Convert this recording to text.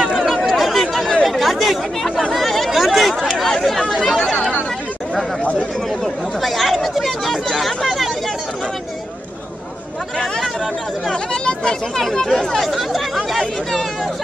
30 సంవత్సరాల నుంచి.